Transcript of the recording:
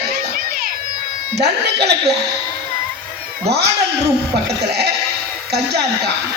டன்னு கணக்கில் warden room பக்கத்தில் கஞ்சா இருக்கான்.